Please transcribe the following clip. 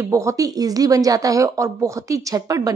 बहुत ही ईजिली बन जाता है और बहुत ही झटपट बन।